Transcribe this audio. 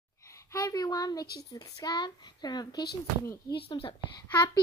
Hey everyone, make sure to subscribe, turn on notifications, give me a huge thumbs up. Happy